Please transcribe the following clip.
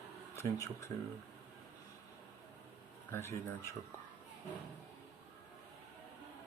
Seni çok seviyorum. Her şeyden çok.